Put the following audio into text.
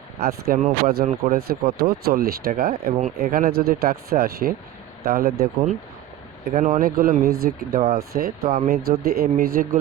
আজকে আমি উপার্জন করেছি কত, 40 টাকা। এবং এখানে যদি টাস্কে আসি তাহলে দেখুন এখানে অনেকগুলো মিউজিক দেওয়া আছে। তো আমি যদি এই মিউজিকগুলো